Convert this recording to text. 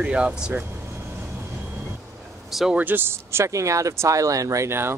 Officer. So we're just checking out of Thailand right now.